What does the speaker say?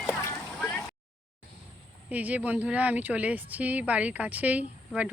এই যে বন্ধুরা, আমি চলে এসেছি বাড়ির কাছেই। এবার।